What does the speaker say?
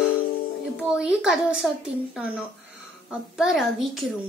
போய் கதவை சாத்தின்ட்டானா. அப்ப ரவிக்கு.